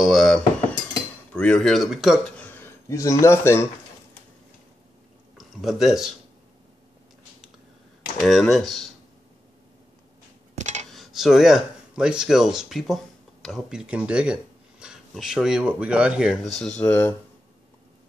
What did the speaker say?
Burrito here that we cooked using nothing but this and this. So yeah, life skills, people. I hope you can dig it. Let me show you what we got here. This is